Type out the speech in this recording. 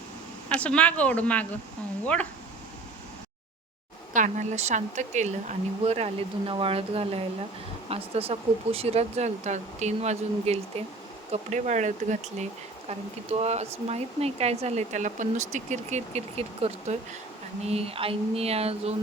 असं मागं ओढ, मागं ओढ. कानाला शांत केलं आणि वर आले धुणं वाळत घालायला. आज तसा खूप उशिराच झालता, 3 वाजून गेलते. कपडे वाळत घातले, कारण की तो आज माहीत नाही काय झालंय त्याला, पण नुसती किरकिर किरकिर करतोय. आणि आईंनी अजून.